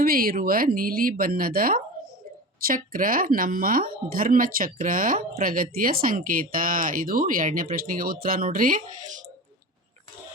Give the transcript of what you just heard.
ಇರುವ ನೀಲಿ ಬಣ್ಣದ ಚಕ್ರ ನಮ್ಮ ಧರ್ಮಚಕ್ರ, ಪ್ರಗತಿಯ ಸಂಕೇತ. ಇದು ಎರಡನೇ ಪ್ರಶ್ನೆಗೆ ಉತ್ತರ ನೋಡ್ರಿ.